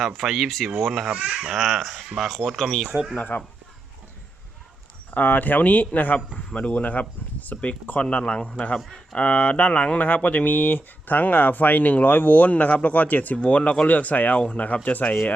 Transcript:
ครับไฟ 24 โวลต์นะครับ บาร์โค้ดก็มีครบนะครับ แถวนี้นะครับมาดูนะครับสเปคคอนด้านหลังนะครับ ด้านหลังนะครับก็จะมีทั้งไฟ 100 โวลต์นะครับแล้วก็ 70 โวลต์แล้วก็เลือกใส่เอานะครับจะใส่